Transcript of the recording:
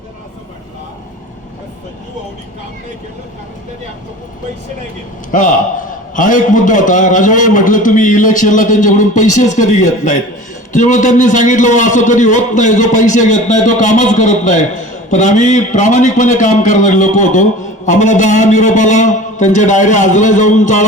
असं म्हटला का संजू भाऊनी काम नाही केलं, कारण त्यांनी आमच्याकडून पैसे नाही घेतले. हा एक मुद्दा होता. राजाभाऊ म्हटलं, तुम्ही इलेक्शनला त्यांच्याकडून पैसेच कधी घेत नाहीत. त्यामुळे त्यांनी सांगितलं, "बुवा, असं कधी होत नाही, जो पैसे घेत नाही तो कामच करत नाही." पण आम्ही प्रामाणिकपणे काम करणारे लोक होतो. आम्हाला 10 निरोप आला, त्यांच्या डायरी आजला जाऊन चाळा.